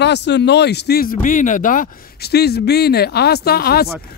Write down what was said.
Sunt noi, știți bine, da? Știți bine, asta ați.